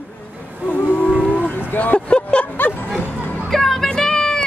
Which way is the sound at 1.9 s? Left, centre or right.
Left.